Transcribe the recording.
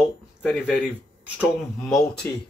Very, very strong malty.